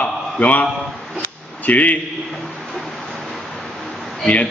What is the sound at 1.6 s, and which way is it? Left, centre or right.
Speech, left.